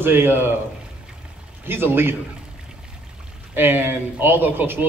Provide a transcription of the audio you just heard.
He's a leader. And although Coach